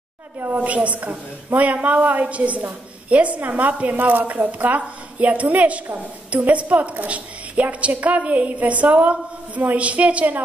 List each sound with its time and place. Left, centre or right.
0.6 s a woman's voice: right
3.9 s a woman's voice: right